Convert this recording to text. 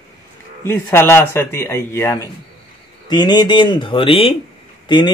লিসালাসাতি আইয়ামিন, 3 দিন ধৰি। 3।